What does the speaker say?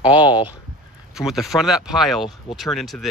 All from what the front of that pile will turn into this.